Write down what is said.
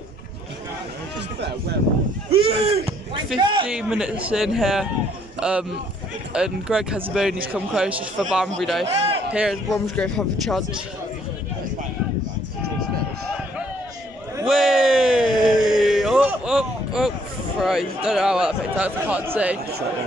15 minutes in here, and Greg Kaziboni's come closest for Banbury though. Here is Bromsgrove have a chance. Way up, up, up, right. Don't know how that picked up, I can't see.